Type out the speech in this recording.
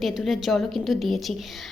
তেঁতুলের জলও কিন্তু দিয়েছি।